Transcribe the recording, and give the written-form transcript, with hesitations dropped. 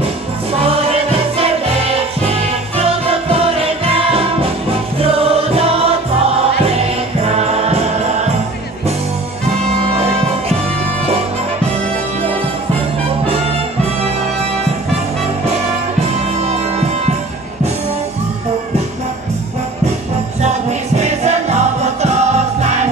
С хората сърдечни в чудотворен храм, чудотворен храм. Жадни сме за новото, знаем.